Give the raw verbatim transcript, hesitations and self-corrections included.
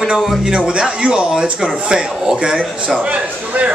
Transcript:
We know, you know, without you all, it's gonna fail, okay? So.